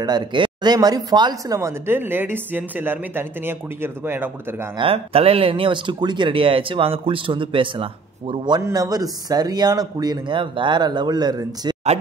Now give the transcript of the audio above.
இடம் இருக்கு. அதே மாதிரி ஃபால்ஸ்ல வந்துட்டு லேடிஸ் ஜென்ட்ஸ் எல்லாருமே தனித்தனியாக குளிக்கிறதுக்கும் இடம் கொடுத்துருக்காங்க. தலையில எண்ணெயை வச்சுட்டு குளிக்க ரெடி ஆயிடுச்சு. வாங்க குளிச்சுட்டு வந்து பேசலாம். ஒரு 1 hour சரியான குளியலுங்க, வேற லெவல்ல இருந்துச்சு.